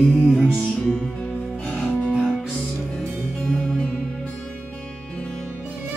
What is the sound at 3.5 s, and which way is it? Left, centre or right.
Music, centre.